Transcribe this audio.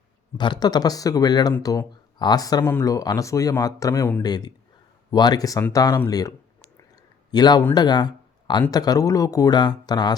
భర్త తపస్సుకు వెళ్ళడంతో ఆశ్రమంలో అనసూయ మాత్రమే ఉండేది. వారికి సంతానం లేరు. ఇలా ఉండగా అంత కరువులో కూడా తన